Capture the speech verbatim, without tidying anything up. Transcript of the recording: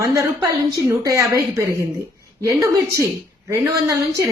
వంద రూపాయల నుంచి నూట యాభైకి పెరిగింది. ఎండుమిర్చి రెండు వందల నుంచి.